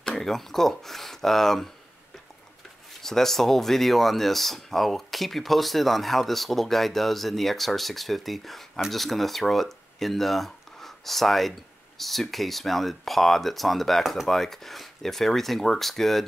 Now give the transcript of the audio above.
There you go. Cool. So that's the whole video on this. I'll keep you posted on how this little guy does in the XR650. I'm just going to throw it in the side suitcase mounted pod that's on the back of the bike. If everything works good,